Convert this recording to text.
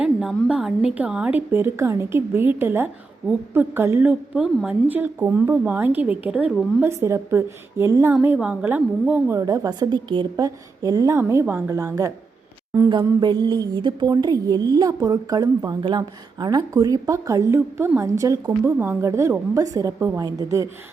நம்ம அன்னைக்கு ஆடி பெருக்கு அன்னைக்கு வீட்டில் உப்பு, கல்லுப்பு, மஞ்சள் கொம்பு வாங்கி வைக்கிறது ரொம்ப சிறப்பு. எல்லாமே வாங்கலாம். உங்களோட வசதிக்கேற்ப எல்லாமே வாங்கலாங்க. தங்கம், வெள்ளி இது போன்ற எல்லா பொருட்களும் வாங்கலாம். ஆனால் குறிப்பாக கல்லுப்பு, மஞ்சள் கொம்பு வாங்குறது ரொம்ப சிறப்பு வாய்ந்தது.